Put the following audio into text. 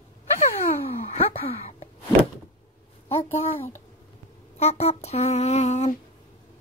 Ah, hop hop. Oh God. Hop hop time.